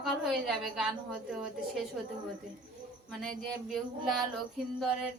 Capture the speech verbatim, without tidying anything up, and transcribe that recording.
সকাল হয়ে যাবে গান হতে হতে, শেষ হতে হতে। মানে যে বেহুলা লক্ষিন্দরের।